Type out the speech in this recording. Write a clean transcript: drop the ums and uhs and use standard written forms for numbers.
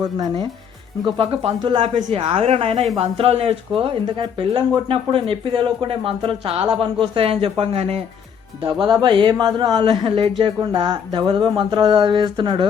పోతుందని. ఇంకో పక్క పంతులు ఆపేసి ఆగరా నాయన ఈ మంత్రాలు నేర్చుకో, ఎందుకంటే పెళ్ళం కొట్టినప్పుడు నొప్పి తెలియకుండా మంత్రాలు చాలా పనికొస్తాయని చెప్పంగానే దబదబా ఏ మాత్రం లేట్ చేయకుండా దబదబా మంత్రాలు చదివేస్తున్నాడు.